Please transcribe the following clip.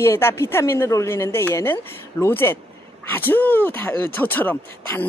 위에다 비타민을 올리는데 얘는 로젯 아주 저처럼.